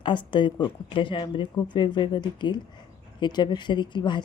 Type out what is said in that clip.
असतं कुठल्या शाळेमध्ये खूप वेगवेगळं देखील, ह्याच्यापेक्षा देखील भारी.